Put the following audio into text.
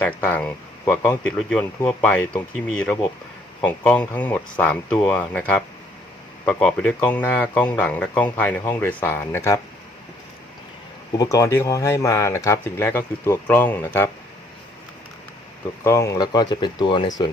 ตกต่างกว่ากล้องติดรถยนต์ทั่วไปตรงที่มีระบบของกล้องทั้งหมด 3 ตัวนะครับ ประกอบไปด้วยกล้องหน้ากล้องหลังและกล้องภายในห้องโดยสารนะครับ อุปกรณ์ที่เขาให้มานะครับ สิ่งแรกก็คือตัวกล้องนะครับ ตัวกล้องแล้วก็จะเป็นตัวในส่วน